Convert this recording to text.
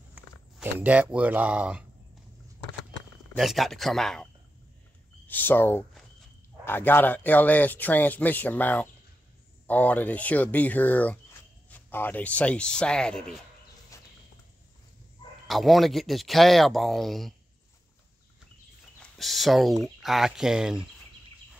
And that's got to come out. So I got a LS transmission mount ordered. It should be here, they say Saturday. I want to get this cab on so I can